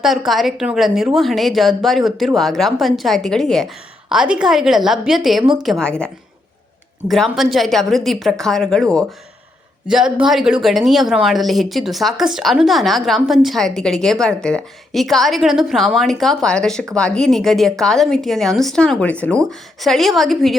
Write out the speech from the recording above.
ಕಾರ್ಯಕ್ರಮಗಳ ನಿರ್ವಹಣೆ ಜವಾಬ್ದಾರಿ ಹೊತ್ತಿರುವ ಗ್ರಾಮ ಪಂಚಾಯಿತಿಗಳಿಗೆ ಅಧಿಕಾರಿಗಳ ಲಭ್ಯತೆ ಮುಖ್ಯವಾಗಿದೆ. ಗ್ರಾಮ ಪಂಚಾಯಿತಿ ಅಭಿವೃದ್ಧಿ ಪ್ರಕಾರಗಳು ಜವಾಬ್ದಾರಿಗಳು ಗಣನೀಯ ಪ್ರಮಾಣದಲ್ಲಿ ಹೆಚ್ಚಿದ್ದು, ಸಾಕಷ್ಟು ಅನುದಾನ ಗ್ರಾಮ ಪಂಚಾಯಿತಿಗಳಿಗೆ ಬರುತ್ತಿದೆ. ಈ ಕಾರ್ಯಗಳನ್ನು ಪ್ರಾಮಾಣಿಕ, ಪಾರದರ್ಶಕವಾಗಿ ನಿಗದಿಯ ಕಾಲಮಿತಿಯಲ್ಲಿ ಅನುಷ್ಠಾನಗೊಳಿಸಲು ಸ್ಥಳೀಯವಾಗಿ ಪಿಡಿಒ.